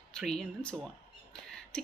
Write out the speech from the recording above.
3 and then so on.